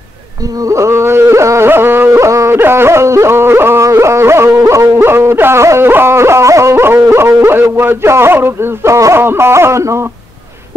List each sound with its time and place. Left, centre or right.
0.7 s music: right
4.6 s music: right
5.0 s music: right